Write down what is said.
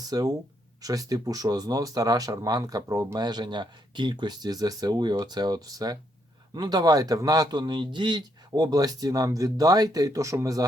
ЗСУ? Щось типу що, знов стара шарманка про обмеження кількості ЗСУ і оце от все. Ну давайте, в НАТО не йдіть, області нам віддайте, і то, що ми.